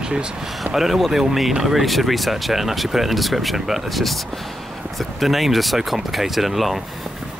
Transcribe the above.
I don't know what they all mean. I really should research it and actually put it in the description, but it's just the names are so complicated and long.